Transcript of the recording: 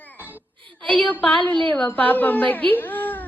అయ్యో పాలు లేవా పాపమ్మకి?